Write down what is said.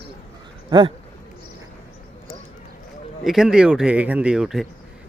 হ্যাঁ, এখান দিয়ে উঠে, এখান দিয়ে উঠে।